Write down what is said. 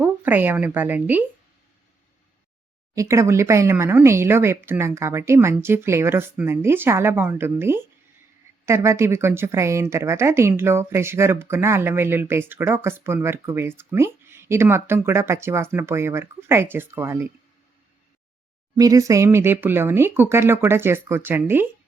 Fry అవనివ్వాలండి. ఇక్కడ ఉల్లిపాయలను మనం నెయ్యిలో వేపుతున్నాం కాబట్టి మంచి ఫ్లేవర్ వస్తుందండి, చాలా బాగుంటుంది. తర్వాత ఇవి కొంచెం ఫ్రై అయిన తర్వాత దీంట్లో ఫ్రెష్గా రుబ్బుకున్న అల్లం వెల్లుల్లి పేస్ట్ కూడా ఒక స్పూన్ వరకు వేసుకుని ఇది మొత్తం కూడా పచ్చివాసన పోయే వరకు ఫ్రై చేసుకోవాలి. మీరు సేమ్ ఇదే పులావ్ని కుక్కర్లో కూడా చేసుకోవచ్చండి.